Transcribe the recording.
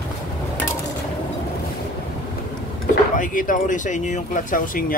So, pakikita ko rin sa inyo yung clutch housing niya.